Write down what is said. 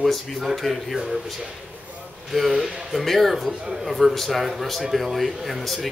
Was to be located here in Riverside. The mayor of Riverside, Rusty Bailey, and the city